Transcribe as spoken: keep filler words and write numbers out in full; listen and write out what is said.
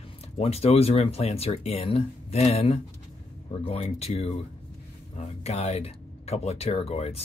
Once those implants are in, then we're going to uh, guide a couple of pterygoids.